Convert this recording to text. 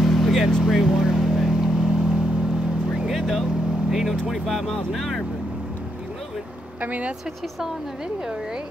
Look at it spraying water on the back. It's working good though. Ain't no 25 miles an hour, but he's moving. That's what you saw in the video, right?